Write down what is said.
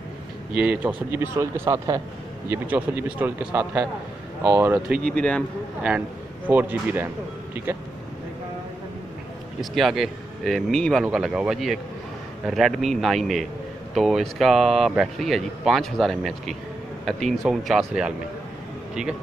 ये 64 GB storage के साथ है, ये भी 64 GB storage के साथ है और 3 GB RAM and 4 GB RAM, ठीक है। इसके आगे मी वालों का लगा हुआ जी एक Redmi 9A, तो इसका बैटरी है जी 5000 mAh की, 349 रियाल में, ठीक है।